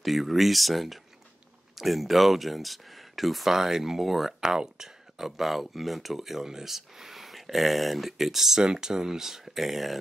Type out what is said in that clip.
The recent indulgence to find more out about mental illness and its symptoms and